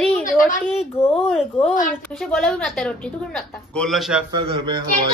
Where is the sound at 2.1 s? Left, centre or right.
Centre.